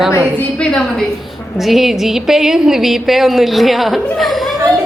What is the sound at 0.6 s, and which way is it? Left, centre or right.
Speech, centre.